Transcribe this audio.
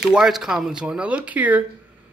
The Wife's comments on. Now look here.